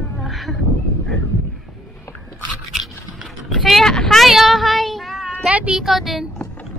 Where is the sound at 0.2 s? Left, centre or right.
Centre.